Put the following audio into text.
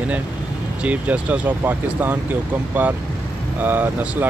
है। Chief justice of Pakistan के हुक्म पर नस्ला।